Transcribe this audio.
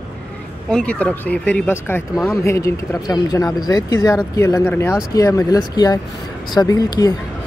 उनकी तरफ से ये फेरी बस का अहतमाम है, जिनकी तरफ से हम जनाब ज़ैद की ज़ियारत की है, लंगर न्याज़ किया है, मजलिस किया है, सबील की है।